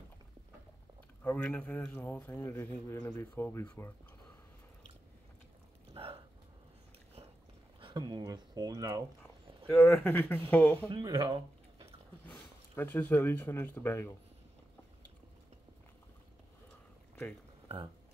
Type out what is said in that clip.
Are we gonna finish the whole thing, or do you think we're gonna be full before? I'm almost full now. You're already full? Yeah. Let's just at least finish the bagel. Okay.